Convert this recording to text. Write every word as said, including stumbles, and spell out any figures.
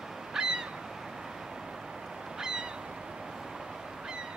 (no speech)